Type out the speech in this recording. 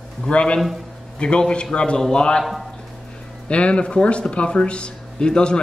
Grubbing. The goldfish grubs a lot. And of course, the puffers. Those are my